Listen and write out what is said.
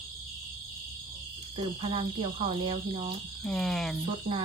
เติมพลังเกี่ยวข้าวแล้วพี่น้อง แม่น ซดน้ำ